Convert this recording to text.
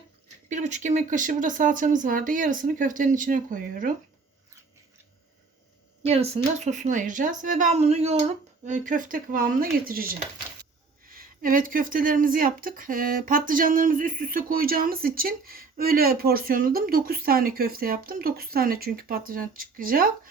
1,5 yemek kaşığı burada salçamız vardı. Yarısını köftenin içine koyuyorum. Yarısını da sosuna ayıracağız. Ve ben bunu yoğurup köfte kıvamına getireceğim. Evet, köftelerimizi yaptık. Patlıcanlarımızı üst üste koyacağımız için öyle porsiyonladım. 9 tane köfte yaptım. 9 tane çünkü patlıcan çıkacak.